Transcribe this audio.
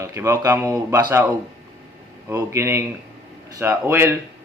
Kibaw ka mo basa og kining sa oil.